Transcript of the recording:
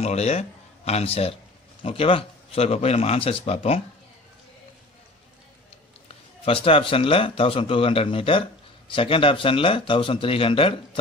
நம்மளுடைய ஆன்சர். ஓகேவா? ஸோ இப்போ போய் நம்ம ஆன்சர்ஸ் பார்ப்போம். ஃபஸ்ட் ஆப்ஷனில் 1200 மீட்டர், செகண்ட் ஆப்ஷனில் 1300.